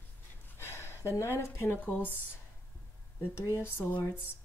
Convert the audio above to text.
The Nine of Pentacles, the Three of Swords,